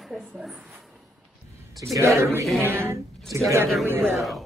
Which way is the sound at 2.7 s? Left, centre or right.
Right.